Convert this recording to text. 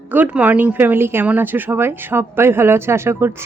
Good morning family, কেমন আছো সবাই? সবাই ভালো আছে আশা করছি।